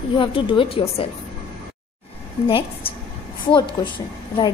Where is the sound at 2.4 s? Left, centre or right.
Left.